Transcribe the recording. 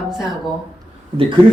감사하고. 근데.